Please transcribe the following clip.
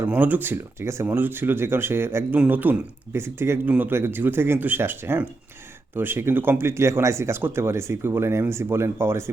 মনোযোগ ছিল, ঠিক আছে, মনোযোগ ছিল, যে কারণে সে একদম নতুন, বেসিক থেকে একদম নতুন, একদম জিরো থেকে কিন্তু সে আসছে। হ্যাঁ, তো সে কিন্তু কমপ্লিটলি এখন আইসি কাজ করতে পারে, সিপিইউ বলেন, এমএমসি বলেন, পাওয়ার আইসি।